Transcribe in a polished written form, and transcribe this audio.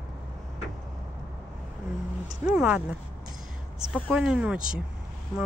Вот. Ну ладно. Спокойной ночи.